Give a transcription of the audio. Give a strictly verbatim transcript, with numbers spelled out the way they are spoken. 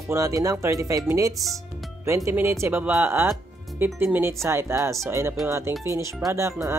Po natin ng thirty-five minutes, twenty minutes sa ibaba at fifteen minutes sa itaas. So ayan na po yung ating finished product ng